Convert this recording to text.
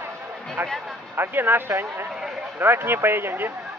А где наши? Давай к ним поедем, где?